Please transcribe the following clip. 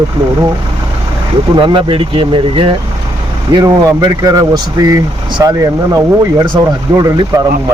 ಅವರು ಇವತ್ತು ನನ್ನ ಬೇಡಿಕೆಯ ಮೇರೆಗೆ ಏನು ಅಂಬೇಡ್ಕರ್ ವಸತಿ ಶಾಲೆಯನ್ನು ನಾವು 2017ರಲ್ಲಿ ಪ್ರಾರಂಭ.